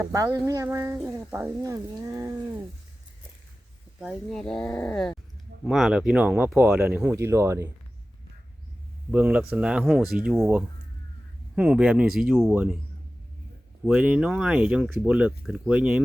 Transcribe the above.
กระเป๋าอีเมียมา กระเป๋าอีเมียเนี่ย กระเป๋าอีเมียเด้อ มาแล้วพี่น้อง มาพ้อแล้วนี่ ฮูจิหล่อนี่ เบิ่งลักษณะฮูสิอยู่บ่ ฮูแบบนี้สิอยู่บ่นี่ ขวยน้อยๆ จังสิบ่เลิก คันขวยใหญ่